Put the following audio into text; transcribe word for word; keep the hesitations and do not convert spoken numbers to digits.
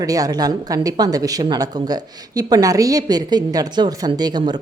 அருளாலும் கண்டிப்பாக அந்த விஷயம் நடக்குங்க. இப்போ நிறைய பேருக்கு இந்த இடத்துல ஒரு சந்தேகம் இருக்கும்.